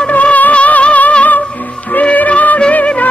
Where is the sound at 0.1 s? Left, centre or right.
Left.